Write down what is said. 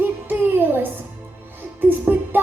Світилась. Ти спитав.